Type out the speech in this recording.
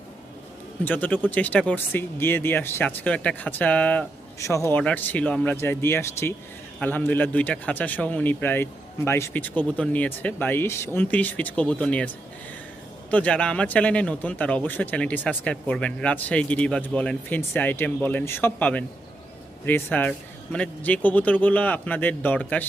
যতটুকু চেষ্টা করছি গিয়ে দিয়ে আসছি। আজকেও একটা খাঁচা সহ অর্ডার ছিল, আমরা যাই দিয়ে আসছি। আলহামদুলিল্লাহ দুইটা খাঁচা সহ উনি প্রায় 22 পিস কবুতর নিয়েছে, 22-29 পিস কবুতর নিয়েছে। তো যারা আমার চ্যানেলে নতুন তারা অবশ্যই চ্যানেলটি সাবস্ক্রাইব করবেন। রাজশাহী গিরিবাজ বলেন, ফেন্সি আইটেম বলেন, সব পাবেন। রেসার, মানে যে কবুতরগুলো আপনাদের দরকার।